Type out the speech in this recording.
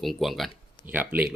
กวางๆกันนี่ครับเลข